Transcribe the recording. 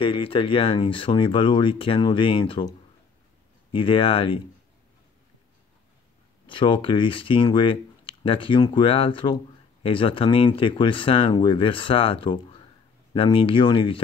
Gli italiani sono i valori che hanno dentro, gli ideali. Ciò che li distingue da chiunque altro è esattamente quel sangue versato da milioni di